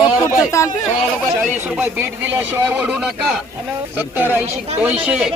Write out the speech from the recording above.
100 रुपये, 40 रुपये. बीट दिल्याशिवाय ओढू नका. 70, 80, 200.